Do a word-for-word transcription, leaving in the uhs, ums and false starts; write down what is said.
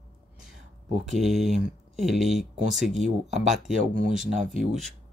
Porque ele conseguiu abater alguns navios.